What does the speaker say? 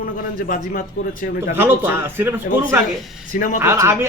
মনে করেন যে বাজিমাত করেছে, উনি দাবি তো ভালো তো, করছেন এবং সিনেমা করুক আগে। সিনেমা আর আমি।